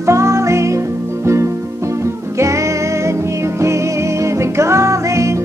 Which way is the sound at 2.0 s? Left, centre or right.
Right.